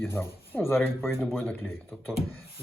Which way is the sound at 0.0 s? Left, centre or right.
Left.